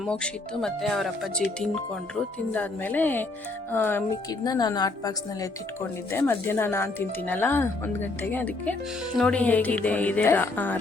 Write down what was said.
ಮೋಕ್ಷಿತ್ತು ಮತ್ತು ಅವರ ಅಪ್ಪಾಜಿ ತಿಂದ್ಕೊಂಡ್ರು. ತಿಂದಾದಮೇಲೆ ಮಿಕ್ಕಿದ್ನ ನಾನು ಹಾಟ್ ಬಾಕ್ಸ್ನಲ್ಲಿ ಎತ್ತಿಟ್ಕೊಂಡಿದ್ದೆ. ಮಧ್ಯಾಹ್ನ ನಾನು ತಿಂತೀನಲ್ಲ 1 ಗಂಟೆಗೆ, ಅದಕ್ಕೆ ನೋಡಿ ಹೇಗಿದೆ ಇದೆ.